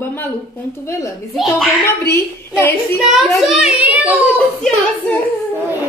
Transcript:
malu.velames. Então vamos abrir esse Não sou eu! Tô muito ansiosa.